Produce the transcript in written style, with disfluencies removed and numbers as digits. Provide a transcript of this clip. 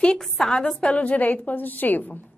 Fixadas pelo direito positivo.